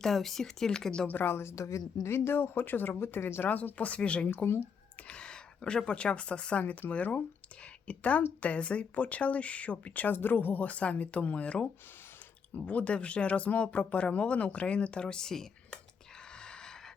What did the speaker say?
Вітаю всіх, тільки добрались до відео, хочу зробити відразу по свіженькому. Вже почався саміт миру, і там тези почали, що під час другого саміту миру буде вже розмова про перемовини України та Росії.